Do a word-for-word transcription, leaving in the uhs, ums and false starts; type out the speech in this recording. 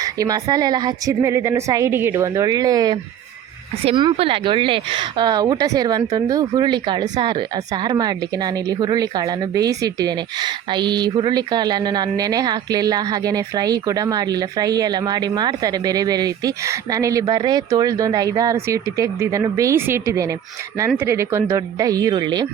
ಈ ಮಸಾಲೆ ಎಲ್ಲ ಹಚ್ಚಿದ ಮೇಲೆ ಇದನ್ನು ಸೈಡಿಗೆ ಇಡುವ. ಒಂದು ಒಳ್ಳೆ ಸಿಂಪಲಾಗಿ ಒಳ್ಳೆ ಊಟ ಸೇರುವಂಥೊಂದು ಹುರುಳಿಕಾಳು ಸಾರು. ಆ ಸಾರು ಮಾಡಲಿಕ್ಕೆ ನಾನಿಲ್ಲಿ ಹುರುಳಿಕಾಳನ್ನು ಬೇಯಿಸಿಟ್ಟಿದ್ದೇನೆ. ಈ ಹುರುಳಿಕಾಳನ್ನು ನಾನು ನೆನೆ ಹಾಕಲಿಲ್ಲ, ಹಾಗೆಯೇ ಫ್ರೈ ಕೂಡ ಮಾಡಲಿಲ್ಲ. ಫ್ರೈ ಎಲ್ಲ ಮಾಡಿ ಮಾಡ್ತಾರೆ ಬೇರೆ ಬೇರೆ ರೀತಿ. ನಾನಿಲ್ಲಿ ಬರೇ ತೊಳೆದು ಒಂದು ಐದಾರು ಸೀಟಿ ತೆಗೆದು ಇದನ್ನು ಬೇಯಿಸಿ ಇಟ್ಟಿದ್ದೇನೆ. ನಂತರ ಇದಕ್ಕೊಂದು ದೊಡ್ಡ ಈರುಳ್ಳಿ.